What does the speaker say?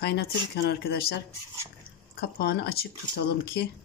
Kaynatırken arkadaşlar kapağını açık tutalım ki.